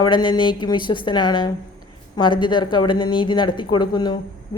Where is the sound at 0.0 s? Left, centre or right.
Centre.